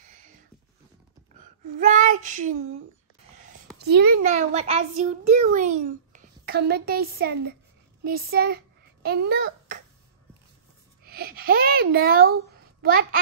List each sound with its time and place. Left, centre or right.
1.8 s child singing: right
3.7 s a child's voice: right
11.1 s a child's voice: right